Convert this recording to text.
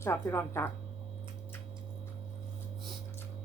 แซ่บพี่น้องจ้า